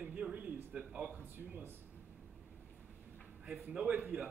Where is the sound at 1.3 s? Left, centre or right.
Right.